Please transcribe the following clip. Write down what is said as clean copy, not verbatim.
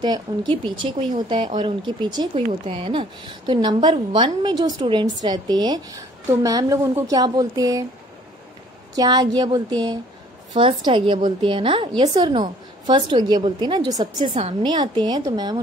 है, उनके पीछे कोई होता है और उनके पीछे कोई होता है ना। तो नंबर 1 में जो स्टूडेंट्स रहते हैं तो मैम लोग उनको क्या बोलते हैं, क्या आज्ञा बोलते हैं? फर्स्ट आज्ञा बोलती है ना, यस और नो? फर्स्ट आज्ञा बोलती है ना, जो सबसे सामने आते हैं तो मैम।